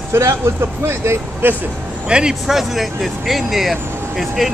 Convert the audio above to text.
So that was the plan. Listen, any president that's in there is in.